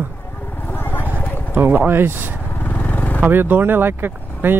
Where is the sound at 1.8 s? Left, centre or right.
Right.